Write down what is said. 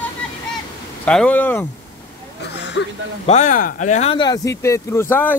Saludos. Vaya, Alejandra, si te cruzas.